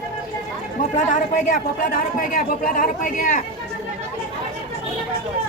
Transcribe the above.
भोपळा 10 रुपये घ्या, भोपळा 10 रुपये घ्या, भोपळा 10 रुपये घ्या.